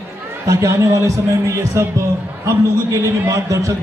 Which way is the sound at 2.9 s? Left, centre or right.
Right.